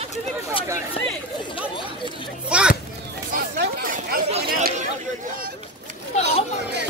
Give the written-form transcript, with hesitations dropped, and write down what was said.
Fuck!